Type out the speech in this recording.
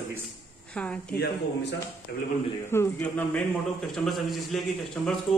Service. हाँ ठीक है, आपको हमेशा अवेलेबल मिलेगा, क्योंकि अपना main motto customer service इसलिए कि कस्टमर्स को।